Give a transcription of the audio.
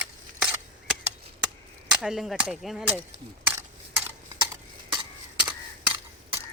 കല്ലും കട്ടയൊക്കെയാണ് അല്ലേ?